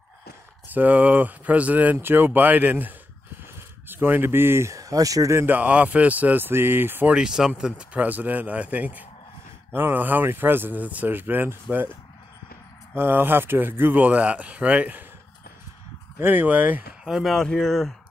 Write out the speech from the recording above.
So President Joe Biden is going to be ushered into office as the 40-something president, I think. I don't know how many presidents there's been, but I'll have to Google that, right? Anyway, I'm out here.